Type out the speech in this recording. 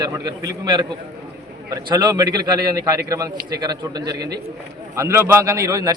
గారి పిలుపు మేరకు మరి చలో మెడికల్ కాలేజ్ అనే కార్యక్రమానికి శ్రీకారం చూడడం జరిగింది. అందులో భాగంగానే ఈరోజు.